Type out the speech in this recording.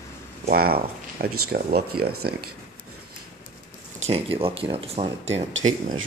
Wow, I just got lucky, I think. Can't get lucky enough to find a damn tape measure.